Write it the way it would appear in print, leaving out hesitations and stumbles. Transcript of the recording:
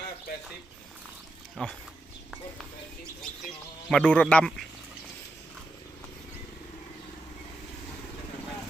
เอา มาดูรถดำ